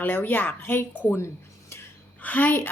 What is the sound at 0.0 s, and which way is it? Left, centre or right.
A woman's voice, left.